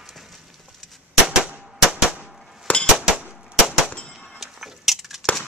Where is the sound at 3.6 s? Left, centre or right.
Centre.